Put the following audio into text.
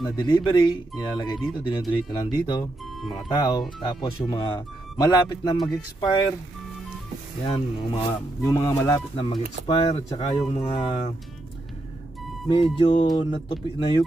Na delivery, nilalagay dito, dinodonate na lang dito yung mga tao. Tapos yung mga malapit na mag-expire, yan, yung mga malapit na mag-expire, at saka yung mga medyo natupi na.